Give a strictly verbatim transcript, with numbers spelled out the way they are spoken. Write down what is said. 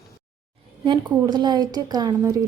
ഞാൻ കൂടുതലായിട്ട് കാണുന്നൊരു.